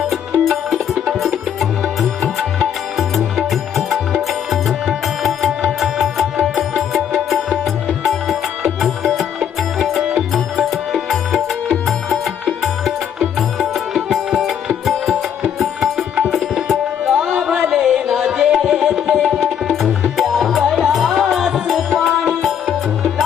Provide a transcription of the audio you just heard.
लाभले ना जेथे त्या वयास पाणी.